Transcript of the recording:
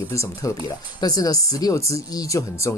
也不是什么特别了。但是呢，16之一就很重。